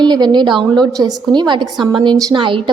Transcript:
ఇవన్నీ డౌన్లోడ్ చేసుకుని వాటికి సంబంధించిన ఐటమ్.